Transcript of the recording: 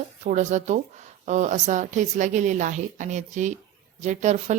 थोडासा तो असा ठेचला गेलेला आहे आणि याची जे टर्फल.